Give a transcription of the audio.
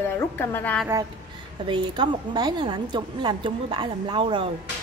Rút camera ra, tại vì có một con bé nó làm chung với bả làm lâu rồi.